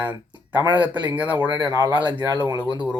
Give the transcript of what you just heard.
தமிழகத்தில் இங்கே தான் உடனடியாக 4 நாள் 5 நாள் உங்களுக்கு வந்து ஒரு.